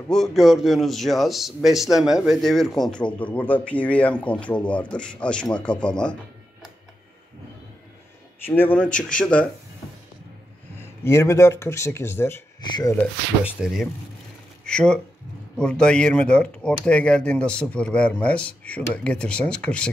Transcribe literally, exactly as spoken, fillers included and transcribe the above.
Bu gördüğünüz cihaz besleme ve devir kontroldür. Burada P W M kontrol vardır. Açma, kapama. Şimdi bunun çıkışı da yirmi dört kırk sekizdir. Şöyle göstereyim. Şu burada yirmi dört. Ortaya geldiğinde sıfır vermez. Şu da getirseniz kırk sekiz.